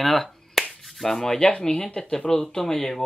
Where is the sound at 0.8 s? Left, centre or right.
Centre.